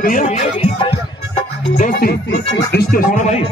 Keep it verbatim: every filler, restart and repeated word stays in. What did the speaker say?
भैया दोस्ती रिश्ते सुनो भाई।